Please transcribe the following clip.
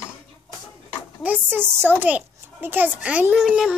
This is so great because I'm moving it.